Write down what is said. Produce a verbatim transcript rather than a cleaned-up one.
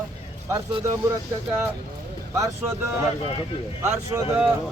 બારસો દસ મુરત કાકા, બારસો દસ, બારસો દસ.